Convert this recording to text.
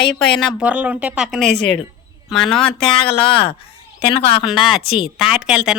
అయిపోయిన బుర్రలు ఉంటే పక్కన వేసాడు. మనం తేగలో తినకోకుండా తాటికాయలు.